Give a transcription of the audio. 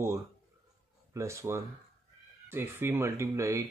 4 plus 1. So if we multiply